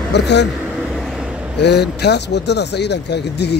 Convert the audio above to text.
Markaan taas waddadaas ayadaan kaaga digay.